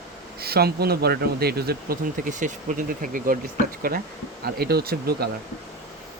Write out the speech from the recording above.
সম্পূর্ণ বডিটার মধ্যে A to Z প্রথম থেকে শেষ পর্যন্ত থাকবে গর্জিয়াস কাজ করা। আর এটা হচ্ছে ব্লু কালার।